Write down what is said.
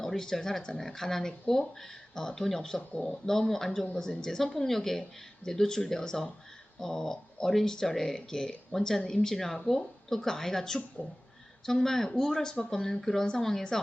어린 시절 살았잖아요. 가난했고 돈이 없었고 너무 안 좋은 것은 이제 성폭력에 이제 노출되어서 어린 시절에 이렇게 원치 않은 임신을 하고 또 그 아이가 죽고 정말 우울할 수밖에 없는 그런 상황에서.